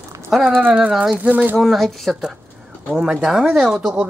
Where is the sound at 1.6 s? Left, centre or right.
Centre.